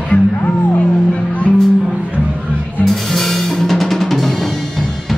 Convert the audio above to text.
(no speech)